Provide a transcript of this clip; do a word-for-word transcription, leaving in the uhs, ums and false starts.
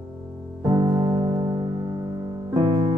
(no speech)